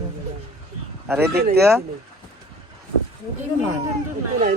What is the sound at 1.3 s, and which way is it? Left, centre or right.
Speech, right.